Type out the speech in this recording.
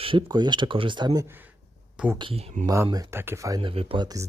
Szybko jeszcze korzystamy, póki mamy takie fajne wypłaty z